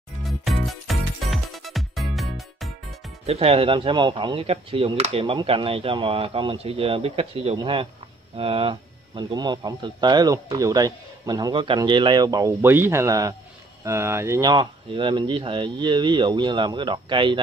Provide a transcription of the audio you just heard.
Tiếp theo thì Tâm sẽ mô phỏng cái cách sử dụng cái kìm bấm cành này cho mà con mình biết cách sử dụng ha. Mình cũng mô phỏng thực tế luôn. Ví dụ đây mình không có cành dây leo, bầu bí hay là dây nho, thì đây mình ví dụ như là một cái đọt cây đây.